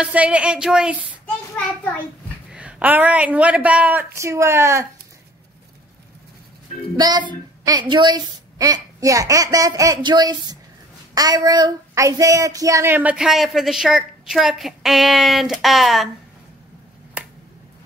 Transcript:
Say to Aunt Joyce? Thank you, Aunt Joyce. All right, and what about to Beth, Aunt Joyce, Aunt Beth, Aunt Joyce, Iro, Isaiah, Kiana, and Micaiah for the shark truck, and